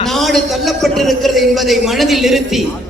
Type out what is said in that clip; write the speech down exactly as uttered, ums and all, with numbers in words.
நாடு தள்ளப்பட்டிருக்கிறது என்பதை மனதில் நிறுத்தி.